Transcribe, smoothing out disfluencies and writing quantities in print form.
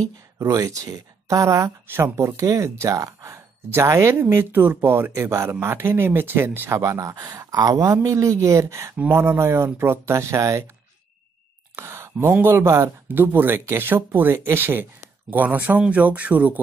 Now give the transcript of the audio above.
রয়েছে, তারা সম্পর্কে যা। জায়ের মৃত্যুর পর এবার মাঠে নেমেছেন শাবানা। আওয়ামী লীগের মনোনয়ন প্রত্যাশায় মঙ্গলবার দুপুরে কেশবপুরে এসে গণসংযোগ শুরু।